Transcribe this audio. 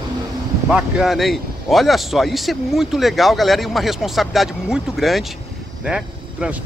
Bacana, hein? Olha só, isso é muito legal, galera, e uma responsabilidade muito grande, né?